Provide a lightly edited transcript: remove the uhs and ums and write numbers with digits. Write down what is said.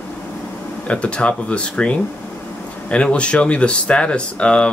At the top of the screen, and it will show me the status of